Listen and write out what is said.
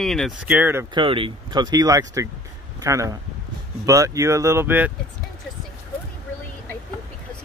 Is scared of Cody because he likes to kind of butt you a little bit. It's interesting. Cody really, I think because